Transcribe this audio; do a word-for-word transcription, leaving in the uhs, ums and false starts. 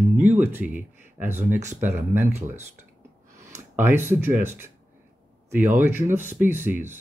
Ingenuity as an experimentalist. I suggest The Origin of Species.